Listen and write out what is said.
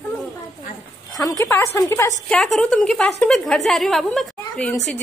हमके पास क्या करूँ तुमके पास, मैं घर जा रही हूँ बाबू। मैं प्रिंसी।